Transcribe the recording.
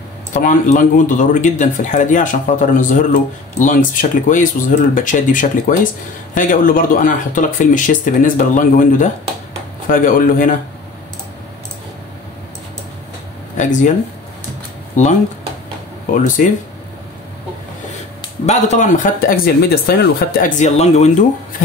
طبعا ال lung window ضروري جدا في الحالة دي عشان خاطر نظهر له ال lungs بشكل كويس وظهر له ال patch ات دي بشكل كويس. هاجي أقول له برضو أنا هحط لك فيلم ال chest بالنسبة لل lung window ده، فهاجي أقول له هنا axial lung وأقول له save. بعد طبعا ما خدت axial mediastinal وخدت axial lung window.